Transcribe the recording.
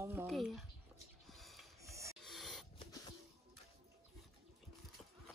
Kỳ à?